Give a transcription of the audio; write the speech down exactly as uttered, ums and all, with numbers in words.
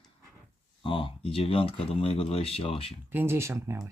O, i dziewiątka do mojego dwadzieścia osiem. pięćdziesiąt miałeś.